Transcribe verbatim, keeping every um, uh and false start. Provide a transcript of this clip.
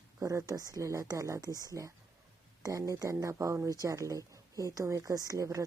करत असलेल्या त्याला दिसल्या. त्याने त्यांना पाहून विचारले, हे तुम्ही कसले व्रत?